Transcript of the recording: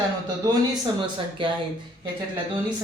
होतं. दोन्ही समसंख्या आहेत. याच्यातल्या दोन्ही.